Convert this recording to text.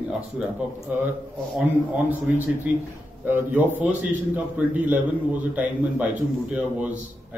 Asked to wrap up. On Sunil Chhetri, your first Asian Cup 2011 was a time when Bhaichung Bhutia was